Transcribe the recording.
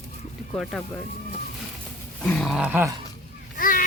Quota પર. હા.